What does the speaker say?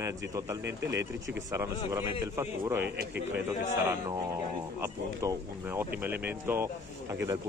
Mezzi totalmente elettrici che saranno sicuramente il futuro e che credo che saranno appunto un ottimo elemento anche dal punto